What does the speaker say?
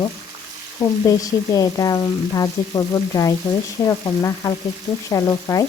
খুব বেশি যে এটা ভাজি করব ড্রাই করে সেরকম না, হালকা একটু শ্যালো ফ্রাই।